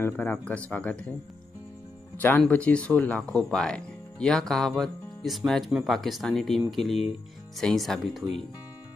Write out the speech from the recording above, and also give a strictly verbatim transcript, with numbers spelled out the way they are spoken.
पर आपका स्वागत है। जान बची सो लाखों पाए, यह कहावत इस मैच में पाकिस्तानी टीम के लिए सही साबित हुई।